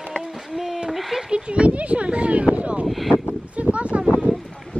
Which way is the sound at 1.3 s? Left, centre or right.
Right.